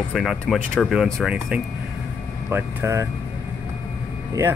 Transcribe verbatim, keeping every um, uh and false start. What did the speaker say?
Hopefully not too much turbulence or anything. But uh, yeah.